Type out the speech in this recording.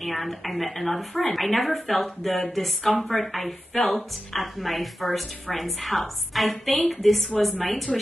And I met another friend. I never felt the discomfort I felt at my first friend's house. I think this was my intuition.